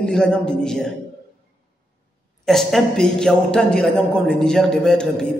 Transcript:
L'uranium du Niger. Est-ce un pays qui a autant d'uranium comme le Niger devait être un pays?